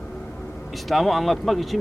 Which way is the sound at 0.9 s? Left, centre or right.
Centre.